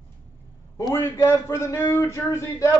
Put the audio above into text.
We've got for the New Jersey Devils.